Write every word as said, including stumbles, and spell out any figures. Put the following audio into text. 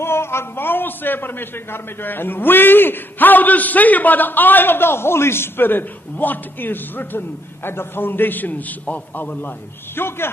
वो अगुवाओं से परमेश्वर के घर में जो है। And we have to see by the eye of the Holy Spirit what is written at the foundations of our lives. क्योंकि।